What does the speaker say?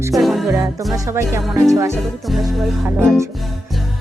নমস্কার বন্ধুরা, তোমরা সবাই কেমন আছো? আশা করি তোমরা সবাই ভালো আছো।